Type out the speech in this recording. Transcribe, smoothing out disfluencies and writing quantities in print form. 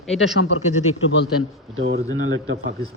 এটা সম্পর্কে যদি একটু বলতেন। এটা অরিজিনাল একটা পাকিস্তান।